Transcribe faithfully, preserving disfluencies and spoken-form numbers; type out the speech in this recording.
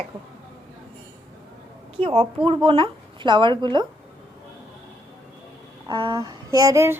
দেখো কি অপূর্ব না ফ্লাওয়ারগুলো। হেয়ারের।